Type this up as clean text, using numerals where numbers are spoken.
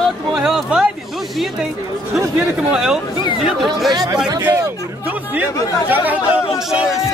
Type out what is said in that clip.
Morreu a vibe? Duvido, hein? Duvido que morreu. Duvido. Duvido.